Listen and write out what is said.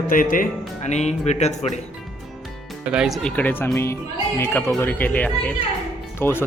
होतं इथे आणि भेटत पुढे. गाईज, इकडेच आम्ही मेकअप वगैरे केले आहेत. तो.